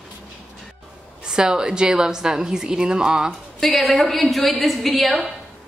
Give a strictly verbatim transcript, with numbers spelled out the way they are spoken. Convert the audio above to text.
So Jay loves them. He's eating them all. So you guys, I hope you enjoyed this video.